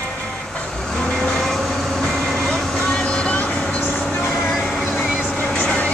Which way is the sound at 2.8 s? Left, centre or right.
Centre.